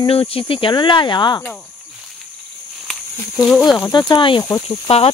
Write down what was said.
Nws tsis txi cov loj loj yom. Tus ua qhov tuaj txog yog qhuav tshuv pa ob.